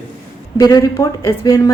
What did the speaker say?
Bureau report, SBN.